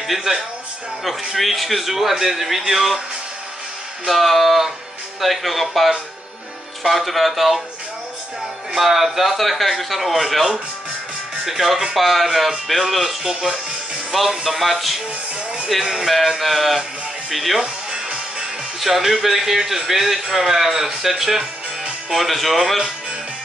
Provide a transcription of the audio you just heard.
Dinsdag nog tweaks doe aan deze video. Dat ik nog een paar fouten uithaal. Maar zaterdag ga ik dus naar OHL. Dus ik ga ook een paar beelden stoppen van de match in mijn video. Dus ja, nu ben ik eventjes bezig met mijn setje voor de zomer.